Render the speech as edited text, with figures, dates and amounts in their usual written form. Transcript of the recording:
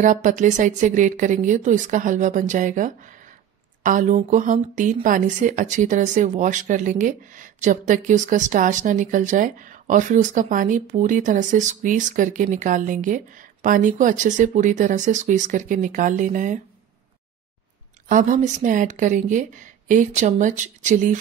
अगर आप पतले साइड से ग्रेट करेंगे तो इसका हलवा बन जाएगा। आलूओं को हम 3 पानी से अच्छी तरह से वॉश कर लेंगे जब तक कि उसका स्टार्च ना निकल जाए, और फिर उसका पानी पूरी तरह से स्क्वीज करके निकाल लेंगे। पानी को अच्छे से पूरी तरह से स्क्वीज करके निकाल लेना है। अब हम इसमें ऐड करेंगे 1 चम्मच चिली।